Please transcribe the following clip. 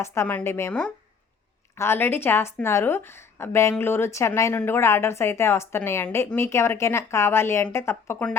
చేస్తామండి మేము. ఆల్రెడీ చేస్తున్నారు. బెంగళూరు, చెన్నై నుండి కూడా ఆర్డర్స్ అయితే వస్తున్నాయండి. మీకు ఎవరికైనా కావాలి అంటే తప్పకుండా.